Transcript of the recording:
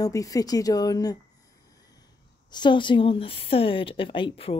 They'll be fitted on starting on the 3rd of April.